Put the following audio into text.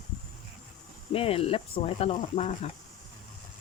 แม่เล็บสวยตลอดมาค่ะ